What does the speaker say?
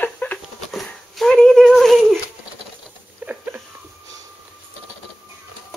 What are you doing?